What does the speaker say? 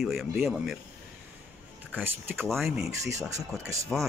Dzīvajam Dievam ir. Tā kā esmu tik laimīgs, īsāk sakot, ka es varu.